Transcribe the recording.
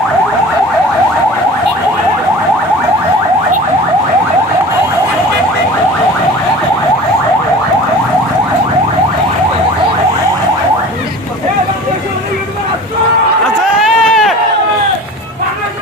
আছে।